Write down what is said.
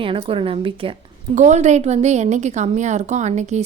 எனக்கு ஒரு நம்பிக்கை. கோல்டு ரேட் வந்து என்றைக்கு கம்மியாக இருக்கோ அன்னைக்கு.